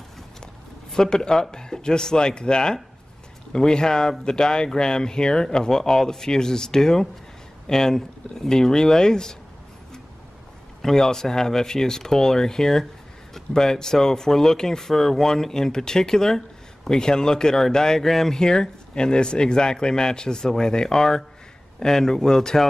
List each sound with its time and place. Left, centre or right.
0.9 s speech: centre
10.8 s speech: centre
18.4 s speech: centre